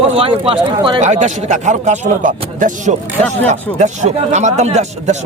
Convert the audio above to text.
I 150 টাকা খারাপ customer কা 150, 150 টাকা, 150। আমার দাম 150, 150।